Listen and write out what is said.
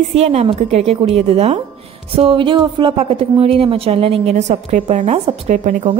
ஈஸியாக நமக்கு கிடைக்கக்கூடியது தான். ஸோ வீடியோ ஃபுல்லாக பார்க்கறதுக்கு முன்னாடி நம்ம சேனலை நீங்கள் இன்னும் சப்ஸ்கிரைப் பண்ணனா சப்ஸ்கிரைப் பண்ணிக்கோங்க.